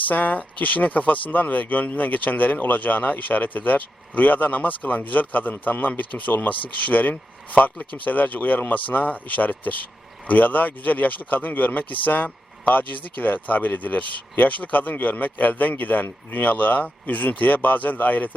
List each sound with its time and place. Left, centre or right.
0.1 s speech: left